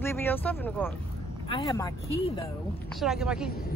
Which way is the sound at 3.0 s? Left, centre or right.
Centre.